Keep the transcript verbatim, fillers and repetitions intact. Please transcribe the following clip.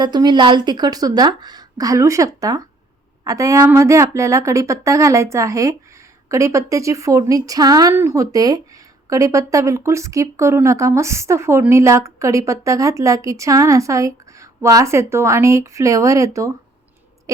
तुम्ही लाल तिखटसुद्धा घालू शकता. आता यामध्ये आपल्याला कढीपत्ता घालायचा आहे. कढीपत्त्याची फोडणी छान होते. कढीपत्ता बिलकुल स्किप करू नका. मस्त फोडणीला कढीपत्ता घातला की छान असा एक वास येतो आणि एक फ्लेवर येतो.